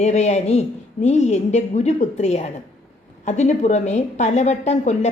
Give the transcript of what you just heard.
ദേവയാനി, നീ എന്റെ ഗുരുപുത്രിയാണ്. അതിനു പുറമെ പലവട്ടം.